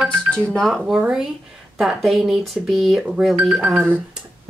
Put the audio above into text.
Do not worry that they need to be really